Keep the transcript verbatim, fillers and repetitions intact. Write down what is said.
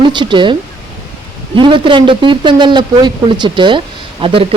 குளிச்சுட்டு இருபத்தி ரெண்டு தீர்த்தங்களில் போய் குளிச்சுட்டு அதற்கு.